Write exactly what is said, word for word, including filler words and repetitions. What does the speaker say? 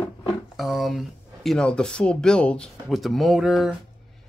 um, you know, the full build with the motor.